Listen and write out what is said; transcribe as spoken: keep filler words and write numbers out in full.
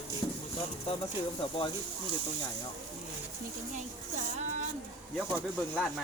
ตอนตอนมาซื้อกับสาวบอยที่มีแต่ตัวใหญ่เนาะ นี่ก็ใหญ่เกิน เดี๋ยวคอยไปเบิ่งร้านใหม่.